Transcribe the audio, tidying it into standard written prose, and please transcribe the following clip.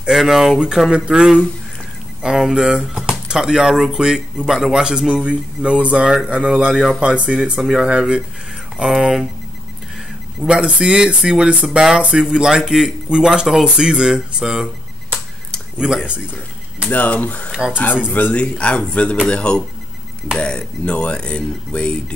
And we coming through to talk to y'all real quick. We about to watch this movie, Noah's Ark. I know a lot of y'all probably seen it. Some of y'all haven't. We about to see it, see what it's about, see if we like it. We watched the whole season, so we like the season. All two seasons. I really, really hope that Noah and Wade do.